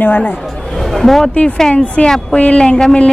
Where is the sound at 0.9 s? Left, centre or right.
Centre.